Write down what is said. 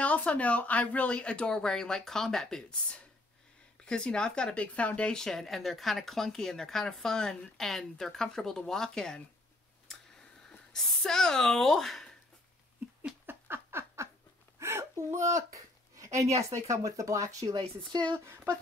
I also know I really adore wearing like combat boots because, you know, I've got a big foundation and they're kind of clunky and they're kind of fun and they're comfortable to walk in. So, look. And yes, they come with the black shoelaces too, but